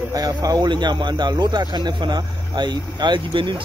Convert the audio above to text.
A ye a faa wo le ɲaama, anduŋ a loota a kaŋ ne fanaŋ, a ye a jiibee niŋ.